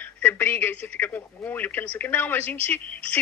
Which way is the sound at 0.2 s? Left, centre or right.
Left.